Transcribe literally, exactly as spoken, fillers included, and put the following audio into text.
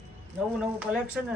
નવું નવું કલેક્શન.